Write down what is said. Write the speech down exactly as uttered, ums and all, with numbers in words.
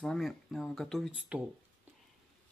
Вами готовить стол.